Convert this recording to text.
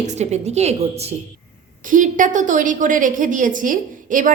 স্টেপের দিকে এগোচ্ছি। ক্ষীরটা তো তৈরি করে রেখে দিয়েছি। এবার।